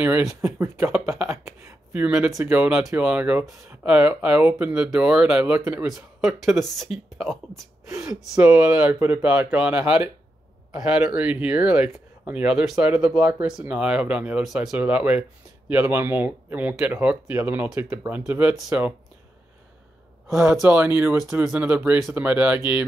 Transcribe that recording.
Anyways, we got back a few minutes ago, not too long ago. I opened the door and I looked and it was hooked to the seatbelt. So I put it back on. I had it right here, like on the other side of the black bracelet. No, I have it on the other side, so that way the other one won't get hooked. The other one will take the brunt of it. So that's all I needed was to lose another bracelet that my dad gave.